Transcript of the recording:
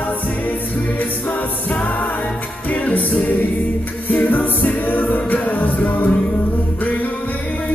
It's Christmas time in the city. Hear those silver bells go ring-a-ling.